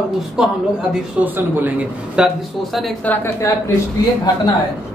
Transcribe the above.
उसको हम लोग अधिशोषण बोलेंगे। तो अधिशोषण एक तरह का क्या है, पृष्ठीय घटना है।